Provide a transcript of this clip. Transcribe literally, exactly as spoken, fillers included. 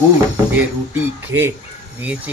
গুড় দিয়ে রুটি খেয়ে নিয়েছি।